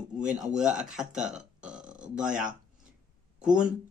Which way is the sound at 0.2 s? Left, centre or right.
Centre.